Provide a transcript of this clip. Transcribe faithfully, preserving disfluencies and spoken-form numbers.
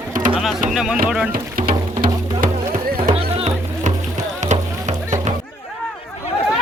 ಅಣ್ಣ, ಸುಮ್ಮನೆ ಮುಂದೆ ಓಡೋಣ.